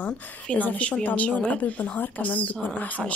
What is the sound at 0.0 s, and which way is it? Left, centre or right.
A woman's voice, left.